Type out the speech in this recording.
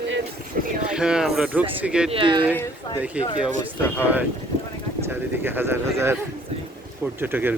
হ্যাঁ, আমরা ঢুকছি গেট দিয়ে, দেখি কি অবস্থা হয়। চারিদিকে হাজার হাজার পর্যটকের।